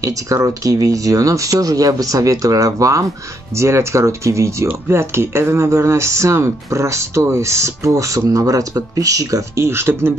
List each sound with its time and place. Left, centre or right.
0.0 s speech: right